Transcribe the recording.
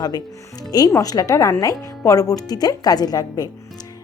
হবে। এই মশলাটা রান্নায় পরবর্তীতে কাজে লাগবে।